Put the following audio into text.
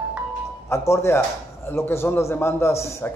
Acorde a lo que son las demandas.